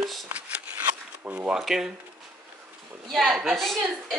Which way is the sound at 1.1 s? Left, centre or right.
Right.